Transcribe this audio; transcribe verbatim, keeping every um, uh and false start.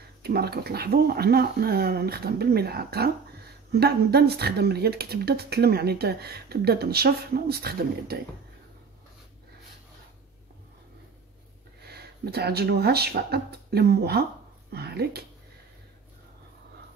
كما راكم تلاحظوا هنا نخدم بالملعقه، من بعد نبدا نستخدم اليد كي تبدا تتلم، يعني تبدا تنشف، هنا نستخدم يدي. ما تعجنوهاش فقط، لموها هاليك.